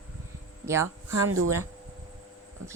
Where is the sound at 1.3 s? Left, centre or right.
Right.